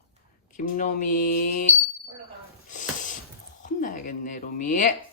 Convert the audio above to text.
김로미. 혼나야겠네, 로미.